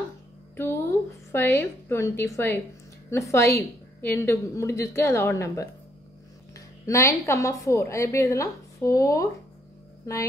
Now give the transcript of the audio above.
2 5 25. இன்னும் 5 ரெண்டு முடிஞ்சிருக்கு, அது odd number. 9, 4 அது எப்படி எழுதலாம்? 4 9.